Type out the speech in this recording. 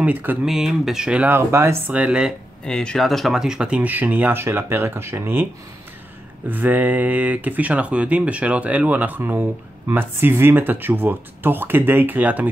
מתקדמים בשאלה 14 לשאלת השלמת משפטים שנייה של הפרק השני, וכפי שאנחנו יודעים, בשאלות אלו אנחנו מציבים את התשובות תוך כדי קריאת המשפטים.